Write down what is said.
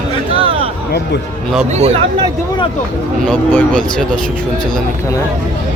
90। 90। 90 বলছে দর্শক শুনছিলেন এখানে।